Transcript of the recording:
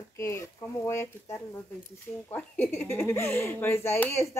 Porque ¿cómo voy a quitar los 25 ahí? Pues ahí está.